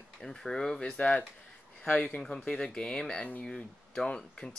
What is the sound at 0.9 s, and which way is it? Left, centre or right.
Speech, left.